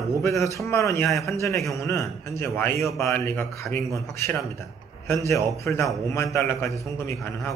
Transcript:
500에서 1000만원 이하의 환전의 경우는 현재 와이어바알리가 갑인 건 확실합니다. 현재 어플당 5만 달러까지 송금이 가능하고.